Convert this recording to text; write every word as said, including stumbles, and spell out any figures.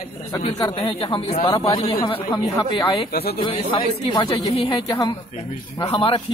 Appeal करते हैं कि हम इस बर्फबारी में हम हम यहाँ पे आए, तो हम इसकी वजह यही है कि हम हमारा।